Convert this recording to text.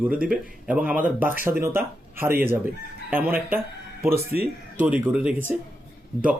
করে দিবে এবং আমাদের বাক স্বাধীনতা হারিয়ে যাবে, এমন একটা পরিস্থিতি তৈরি করে রেখেছে।